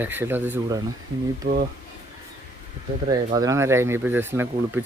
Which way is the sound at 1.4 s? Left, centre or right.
Right.